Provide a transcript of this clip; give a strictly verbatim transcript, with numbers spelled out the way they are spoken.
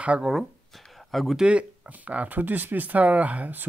আশা কৰোঁ। আৰু গোটেই আঠত্ৰিছ পৃষ্ঠাৰ।